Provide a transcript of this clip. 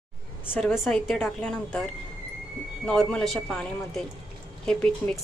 सर्व साहित्य टाकल्यानंतर नॉर्मल अशा पाण्यामध्ये हे पीठ मिक्स.